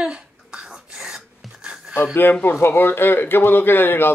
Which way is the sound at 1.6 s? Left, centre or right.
Centre.